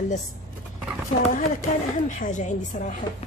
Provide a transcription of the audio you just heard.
فهذا كان أهم حاجة عندي صراحة.